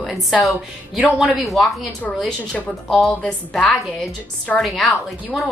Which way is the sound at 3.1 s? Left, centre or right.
Centre.